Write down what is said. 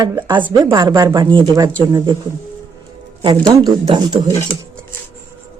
আসবে বারবার বানিয়ে দেওয়ার জন্য। দেখুন একদম দুর্দান্ত হয়েছে।